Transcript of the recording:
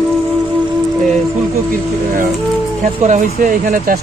ফুলকপির ক্ষেত করা হয়েছে, এখানে চাষ।